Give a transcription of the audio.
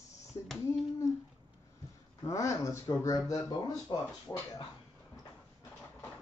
Sedin. All right, let's go grab that bonus box for you.